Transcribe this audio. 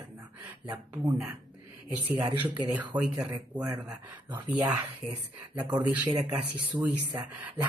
La puna, el cigarrillo que dejó y que recuerda, los viajes, la cordillera casi suiza, las